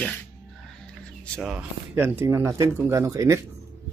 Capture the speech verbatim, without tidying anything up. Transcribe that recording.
So, yan, tingnan natin kung gaano kainit.